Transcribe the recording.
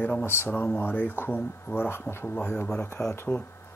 Ассаламу алейкум ва рахматуллахи ва баракатуh.